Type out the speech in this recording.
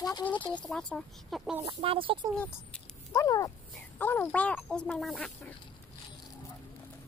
We need to use the light, so my dad is fixing it. I don't know where is my mom at now.